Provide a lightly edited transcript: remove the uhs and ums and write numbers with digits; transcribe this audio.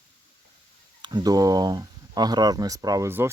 До аграрної справи зовсім.